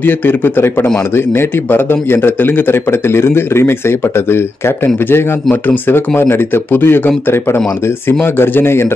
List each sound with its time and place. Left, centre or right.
0.0 s speech: left